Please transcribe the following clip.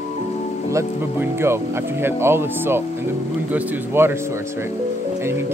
Let the baboon go after he had all the salt, and the baboon goes to his water source, right? And you can